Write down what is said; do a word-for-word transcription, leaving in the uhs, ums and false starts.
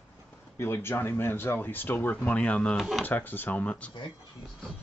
Be like Johnny Manziel, he's still worth money on the Texas helmets. Okay. Jesus.